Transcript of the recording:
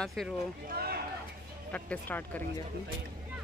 फिर वो practice start करेंगे अपनी।